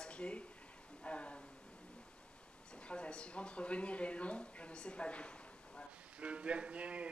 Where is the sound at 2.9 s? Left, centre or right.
Centre.